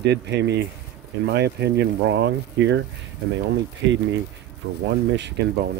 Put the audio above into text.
Did pay me, in my opinion, wrong here, and they only paid me for one Michigan bonus.